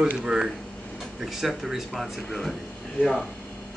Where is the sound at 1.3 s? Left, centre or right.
Centre.